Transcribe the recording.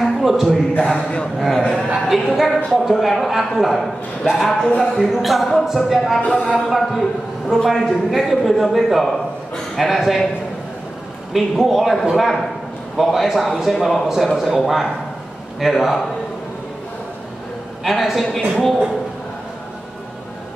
Aku lo joinan. Nah, itu kan padha karo aturan. Lah, aturan di rumah pun setiap aturan-aturan di rumah jenengan itu beda-beda. Enek sing Minggu oleh dolan, pokoknya sakwise melok resik-resik omah. Ya toh? Enek sing Minggu.